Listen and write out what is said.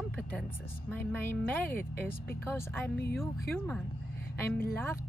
Competences. My merit is because I'm you human. I'm loved.